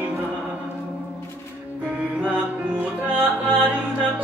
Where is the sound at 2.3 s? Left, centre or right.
Centre.